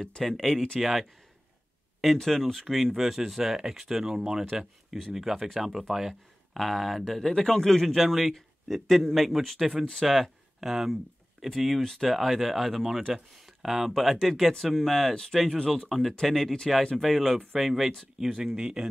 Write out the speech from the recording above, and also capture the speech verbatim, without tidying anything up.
The ten eighty Ti internal screen versus uh, external monitor using the graphics amplifier. And uh, the, the conclusion generally, it didn't make much difference uh, um, if you used uh, either, either monitor. Uh, but I did get some uh, strange results on the ten eighty Ti, some very low frame rates using the